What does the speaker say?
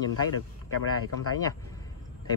Nhìn thấy được, camera thì không thấy nha. Thì.